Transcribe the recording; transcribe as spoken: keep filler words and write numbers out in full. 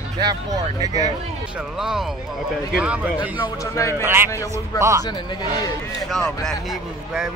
That part, nigga. Shalom. Okay, get it, go. You know what your name is, nigga. We representing, nigga. Yeah. No, Black Hebrews, baby.